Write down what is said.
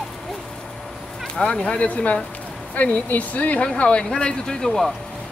好，你还在吃吗？哎，你食欲很好哎，你看它一直追着我。